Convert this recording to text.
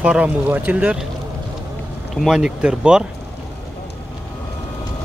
Фаромывательдер, туманниктер бар.